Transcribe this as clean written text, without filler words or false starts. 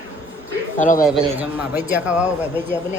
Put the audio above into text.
હાલો ભાઈ, બધા જમવા ભજીયા ખાવા આવો ભાઈ, ભજીયા બને.